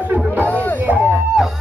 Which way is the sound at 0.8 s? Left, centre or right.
Right.